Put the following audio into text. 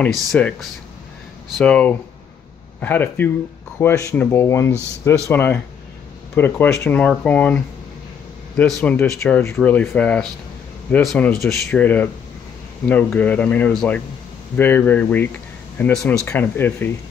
26. So I had a few questionable ones. This one I put a question mark on. This one discharged really fast. This one was just straight up no good. I mean, it was like very, very weak. And this one was kind of iffy.